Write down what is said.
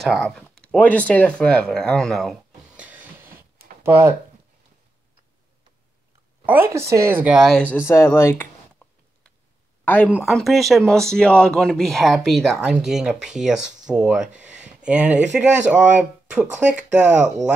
top. Or just stay there forever. I don't know. But all I can say is, guys, is that, like, I'm pretty sure most of y'all are going to be happy that I'm getting a PS4. And if you guys are, click the